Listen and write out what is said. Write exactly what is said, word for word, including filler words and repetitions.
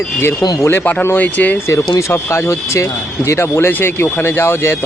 যেরকম বলে পাঠানো হয়েছে সেরকমই সব কাজ হচ্ছে। যেটা বলেছে কি ওখানে যাও, যে।